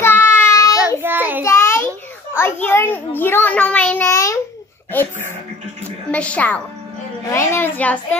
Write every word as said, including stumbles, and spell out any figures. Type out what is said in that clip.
Guys, today, uh, you you don't know my name? It's Michelle. My name is Justin.